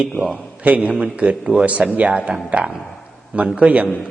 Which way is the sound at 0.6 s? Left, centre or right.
Right.